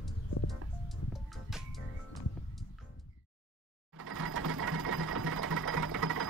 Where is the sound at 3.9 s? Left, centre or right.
Right.